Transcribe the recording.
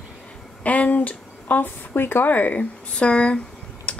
And off we go. So